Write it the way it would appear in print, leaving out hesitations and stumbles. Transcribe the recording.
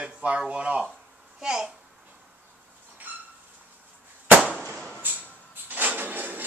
And fire one off. Okay.